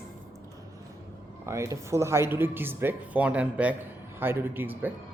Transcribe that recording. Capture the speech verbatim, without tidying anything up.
আর এটা full hydraulic disc brake, front and back hydraulic disc brake.